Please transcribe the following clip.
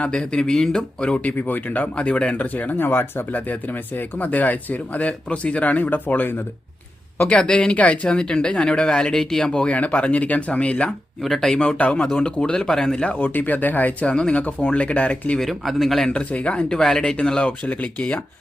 അദ്ദേഹത്തിന് വീണ്ടും ഒരു OTP പോയിട്ടുണ്ടാകും. അതിവിടെ എന്റർ ചെയ്യണം. ഞാൻ വാട്സാപ്പിൽ അദ്ദേഹത്തിന് മെസ്സേജ് അയക്കും, അദ്ദേഹം അയച്ചു തരും. അതേ പ്രൊസീജിയറാണ് ഇവിടെ ഫോളോ ചെയ്യുന്നത്. ഓക്കെ, അദ്ദേഹം എനിക്ക് അയച്ചു തന്നിട്ടുണ്ട്. ഞാനിവിടെ വാലിഡേറ്റ് ചെയ്യാൻ പോവുകയാണ്. പറഞ്ഞിരിക്കാൻ സമയമില്ല, ഇവിടെ ടൈം ഔട്ട് ആവും, അതുകൊണ്ട് കൂടുതൽ പറയുന്നില്ല. OTP അദ്ദേഹം അയച്ചു തന്നു. നിങ്ങൾക്ക് ഫോണിലേക്ക് ഡയറക്റ്റ്ലി വരും. അത് നിങ്ങൾ എന്റർ ചെയ്യുക. എന്നിട്ട് വാലിഡേറ്റ് എന്നുള്ള ഓപ്ഷനിൽ ക്ലിക്ക് ചെയ്യുക.